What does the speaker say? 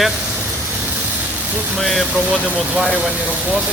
Тут ми проводимо зварювальні роботи.